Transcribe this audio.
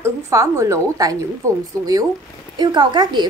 Ứng phó mưa lũ tại những vùng xung yếu. Yêu cầu các địa